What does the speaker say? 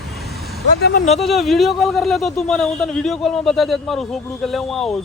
એટલે તે મને નતો જો વિડીયો કોલ કરી લેતો તું મને, હું તને વિડીયો કોલમાં બતાવી દેત મારું સોપડું કે લે હું આવો.